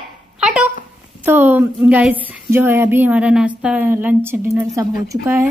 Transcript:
हटो। तो गाइस जो है अभी हमारा नाश्ता, लंच, डिनर सब हो चुका है।